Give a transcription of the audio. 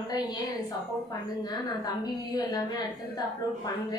பண்ணுறீங்க, எனக்கு சப்போர்ட் பண்ணுங்கள். நான் தம்பி வீடியோ எல்லாமே அடுத்தடுத்து அப்லோட் பண்ணுறேன்.